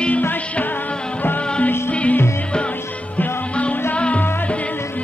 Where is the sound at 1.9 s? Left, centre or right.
Left.